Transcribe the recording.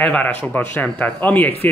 Elvárásokban sem. Tehát ami egy